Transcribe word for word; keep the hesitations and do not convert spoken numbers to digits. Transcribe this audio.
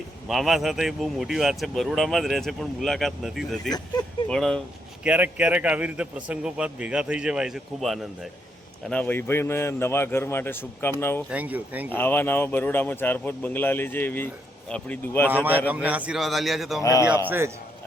મામા સાથે એ બહુ મોટી વાત છે. બરોડામાં જ રહે છે પણ મુલાકાત નથી થતી, પણ ક્યારેક ક્યારેક આવી રીતે પ્રસંગોપાત ભેગા થઈ જવાય છે, ખૂબ આનંદ થાય. અને આ વૈભવને નવા ઘર માટે શુભકામનાઓ. Thank you, thank you. આવા નવા બરોડામાં ચાર પાંચ બંગલા લેજે એવી આપણી દુઆ છે. તારે મામાએ તમને આશીર્વાદ આલ્યા છે તો અમને બી આપશે જ.